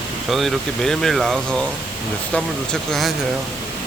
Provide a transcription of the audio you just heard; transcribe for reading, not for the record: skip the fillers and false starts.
저는 이렇게 매일매일 나와서 이제 수산물도 체크하셔요.